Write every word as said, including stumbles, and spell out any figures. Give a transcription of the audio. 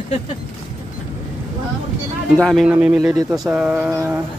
Ang daming namimili dito sa.